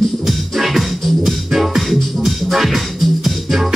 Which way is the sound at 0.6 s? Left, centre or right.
Centre.